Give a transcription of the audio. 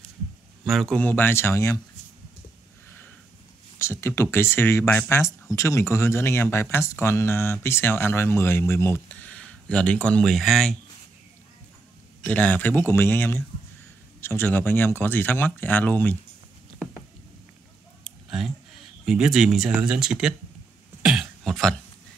Maruko Mobile chào anh em. Sẽ tiếp tục cái series bypass. Hôm trước mình có hướng dẫn anh em bypass con Pixel Android 10, 11, giờ đến con 12. Đây là Facebook của mình anh em nhé. Trong trường hợp anh em có gì thắc mắc thì alo mình. Đấy, mình biết gì mình sẽ hướng dẫn chi tiết một phần.